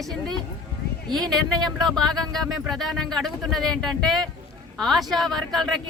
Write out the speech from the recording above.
చేసింది. ఈ నిర్ణయంలో భాగంగా మేము ప్రధానంగా అడుగుతున్నది ఏంటంటే, ఆశా వర్కర్లకి.